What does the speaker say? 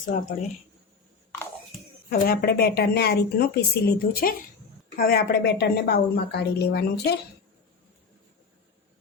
હવે આપણે બેટરને આ રીતનું પીસી લીધું છે. હવે આપણે બેટરને બાઉલમાં કાઢી લેવાનું છે.